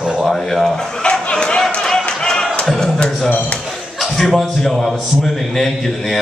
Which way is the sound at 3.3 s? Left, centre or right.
Left.